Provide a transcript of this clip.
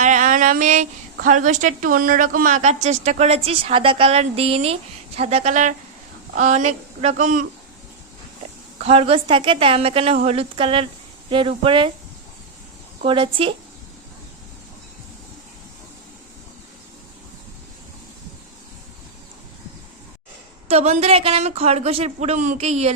আর আমি এই খরগোশটা একটু অন্যরকম আঁকার চেষ্টা করেছি, সাদা কালার দিইনি। সাদা কালার অনেক রকম খরগোশ থাকে, তাই আমি এখানে হলুদ কালারের উপরে করেছি। তো বন্ধুরা, এখানে আমি খরগোশের পুরো মুখে।